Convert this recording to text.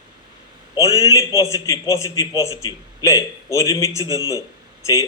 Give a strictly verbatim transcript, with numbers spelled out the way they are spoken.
Only positive, positive, positive, അല്ലേ? ഒരുമിച്ച് നിന്ന്. ചെയ്.